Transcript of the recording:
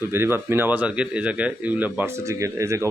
তো বেড়িবাঁধ মিনা বাজার গেট, এই জায়গায় ULAB varsity gate, এই জায়গায়।